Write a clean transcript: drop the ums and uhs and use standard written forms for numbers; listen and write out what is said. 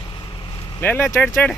ले ले, चढ़ चढ़।